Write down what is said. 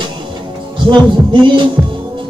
Closing in.